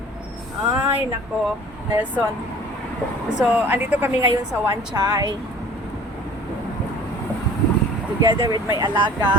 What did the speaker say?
Ay, nako, Nelson. So, andito kami ngayon sa Wan Chai. Together with my alaga.